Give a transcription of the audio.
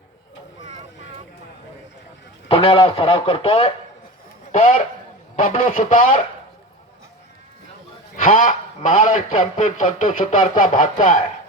पुण्याला सराव करतोय. तर बबलू सुतार हा महाराष्ट्र चॅम्पियन संतोष सुतारचा भाचा आहे.